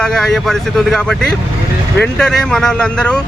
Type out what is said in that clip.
అయ్యే పరిస్థితి ఉంది. కాబట్టి వెంటనే మన వాళ్ళందరూ.